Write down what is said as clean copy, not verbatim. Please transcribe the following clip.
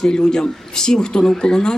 Людям, всім, хто навколо нас.